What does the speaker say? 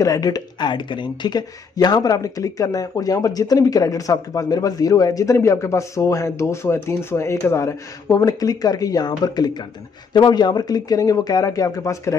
Credit add करें, ठीक है। यहाँ पर आपने क्लिक करना है और यहाँ पर जितने भी क्रेडिट्स आपके पास, मेरे पास 0 है, जितने भी आपके पास 100 हैं, 200 है, 300 है, 1000 है, वो आपने क्लिक करके यहाँ पर क्लिक कर देना। जब आप यहाँ पर क्लिक करेंगे वो कह रहा है कि आपके पास।